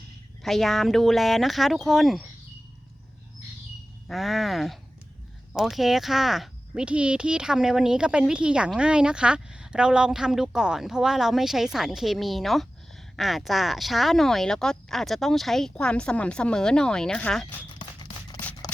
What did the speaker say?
พยายามดูแลนะคะทุกคน โอเคค่ะ วิธีที่ทำในวันนี้ก็เป็นวิธีอย่างง่ายนะคะ เราลองทำดูก่อน เพราะว่าเราไม่ใช้สารเคมีเนาะ อาจจะช้าหน่อยแล้วก็อาจจะต้องใช้ความสม่ำเสมอหน่อยนะคะ